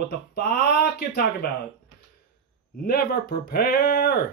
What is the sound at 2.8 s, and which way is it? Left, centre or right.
Speech, left.